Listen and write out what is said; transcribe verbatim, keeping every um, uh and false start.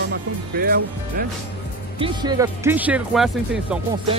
Armação de ferro, né? Quem chega, quem chega com essa intenção consegue.